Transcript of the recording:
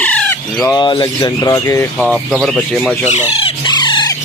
रा अलेक्जेंड्रा के half cover बच्चे माशाल्लाह।